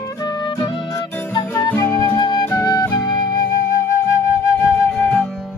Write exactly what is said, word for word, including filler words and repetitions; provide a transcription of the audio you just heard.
(no speech)